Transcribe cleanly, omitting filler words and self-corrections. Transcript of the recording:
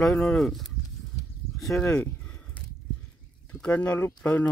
Plawv no lawm, saib lawm, tus kab nyob lub plawv no.